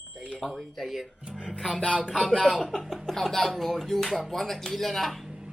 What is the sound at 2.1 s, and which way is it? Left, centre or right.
Speech, centre.